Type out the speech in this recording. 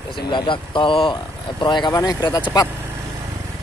Sing Gladak tol proyek apa nih, kereta cepat.